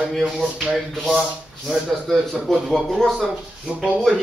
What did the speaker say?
Гомеоморф на L2, но это остается под вопросом. Но по логике.